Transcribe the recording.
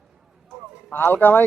হালকা মানে।